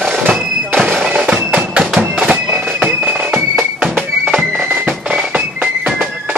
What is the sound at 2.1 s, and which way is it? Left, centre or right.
Bagpipes, right.